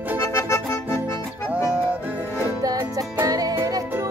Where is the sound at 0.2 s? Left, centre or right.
Left.